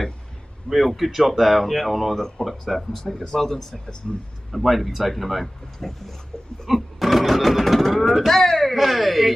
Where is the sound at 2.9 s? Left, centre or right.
Centre.